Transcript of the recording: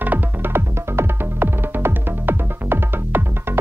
(no speech)